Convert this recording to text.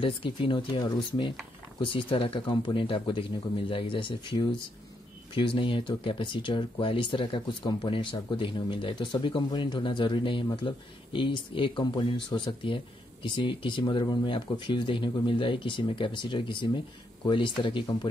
Voltage की pin होती है और उसमें कुछ इस तरह का कंपोनेंट आपको देखने को मिल जाएगी, जैसे फ्यूज नहीं है तो कैपेसिटर, कॉइल, इस तरह का कुछ कंपोनेंट्स आपको देखने को मिल जाएगी। तो सभी कंपोनेंट होना जरूरी नहीं है, मतलब इस एक कंपोनेंट्स हो सकती है। किसी किसी मदरबोर्ड में आपको फ्यूज देखने को मिल जाएगी, किसी में कैपेसिटर, किसी में कॉइल, इस तरह की कंपोनेंट।